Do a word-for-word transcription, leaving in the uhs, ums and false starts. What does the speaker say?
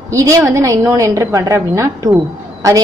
இதே வந்து நான் இன்னொன்று என்டர் பண்ணுறேன் அப்படின்னா டூ. அதே.